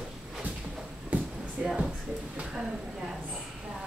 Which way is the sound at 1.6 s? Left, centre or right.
Centre.